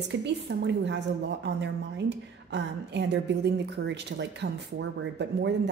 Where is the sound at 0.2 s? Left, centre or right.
Right.